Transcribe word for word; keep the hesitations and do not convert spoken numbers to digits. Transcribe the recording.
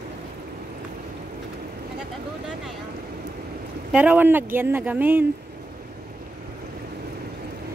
Nagataduda na ya. Pero wan nagyan na gamin.